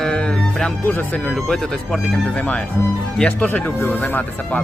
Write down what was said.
Прям дуже сильно любити той спорт, яким ти займаєшся. Я ж теж люблю займатися.